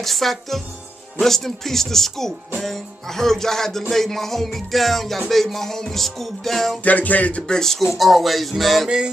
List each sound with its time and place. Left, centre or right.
0.0 s music: centre
6.8 s music: left
7.4 s music: centre
8.8 s music: centre